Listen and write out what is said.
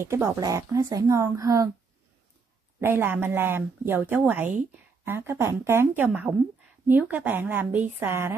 Cái bột lạc nó sẽ ngon hơn. Đây là mình làm dầu cháo quẩy, các bạn cán cho mỏng. Nếu các bạn làm pizza đó.